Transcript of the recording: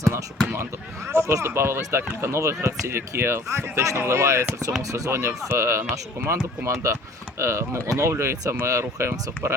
За нашу команду. Також додавалось декілька нових гравців, які фактично вливаються в цьому сезоні в нашу команду. Команда, ну, оновлюється, ми рухаємося вперед.